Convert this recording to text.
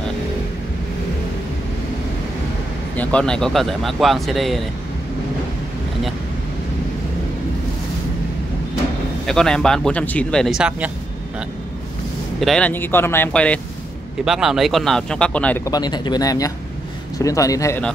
Những con này có cả giải mã quang CD này. Đấy nhá. Cái con này em bán 490 về lấy xác nhá. Đấy. Thì đấy là những cái con hôm nay em quay lên. Thì bác nào lấy con nào trong các con này thì các bác liên hệ cho bên em nhé. Số điện thoại liên hệ là.